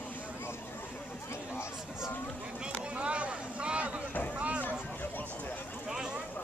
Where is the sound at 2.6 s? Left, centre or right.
Right.